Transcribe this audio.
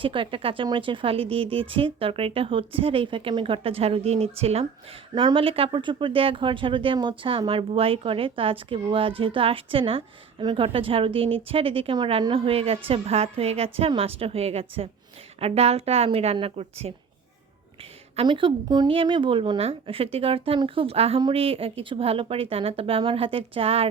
কয়েকটা কাঁচামরিচের ফালি দিয়ে দিয়েছি, তরকারিটা হচ্ছে। আর এই ফাঁকে আমি ঘরটা ঝাড়ু দিয়ে নিচ্ছিলাম। নর্মালি কাপড় চোপড় দেওয়া, ঘর ঝাড়ু দেওয়া, মোছা আমার বুয়াই করে। তো আজকে বুয়া যেহেতু আসছে না, আমি ঘরটা ঝাড়ু দিয়ে নিচ্ছি। আর এদিকে আমার রান্না হয়ে গেছে, ভাত হয়ে গেছে আর মাছটা হয়ে গেছে, আর ডালটা আমি রান্না করছি। আমি খুব গুণী আমি বলবো না, সত্যিকার অর্থে আমি খুব আহামরি কিছু ভালো পারি তা না, তবে আমার হাতের চা আর